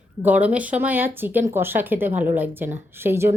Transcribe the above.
গরমের সময় আর চিকেন কষা খেতে ভালো লাগছে না, সেই জন্য।